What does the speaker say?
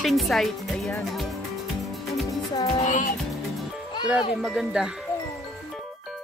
Camping site, ayan. Camping site. Grabe, maganda.